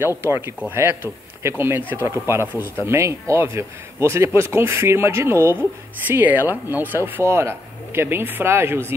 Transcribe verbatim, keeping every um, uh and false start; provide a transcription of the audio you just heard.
O torque correto, recomendo que você troque o parafuso também, óbvio. Você depois confirma de novo se ela não saiu fora, porque é bem frágilzinho.